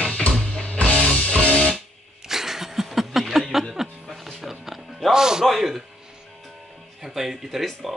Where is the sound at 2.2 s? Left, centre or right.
Centre.